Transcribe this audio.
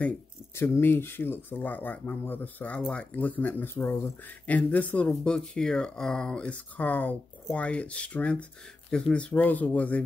To me, she looks a lot like my mother, so I like looking at Miss Rosa. And this little book here is called Quiet Strength, because Miss Rosa was a